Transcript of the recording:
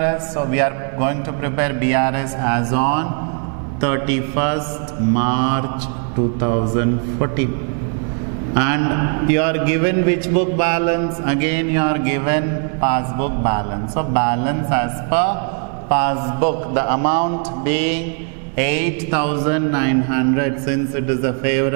So we are going to prepare BRS as on 31st March 2014. And you are given which book balance? Again you are given passbook balance. So balance as per passbook, the amount being 8,900, since it is a favorable.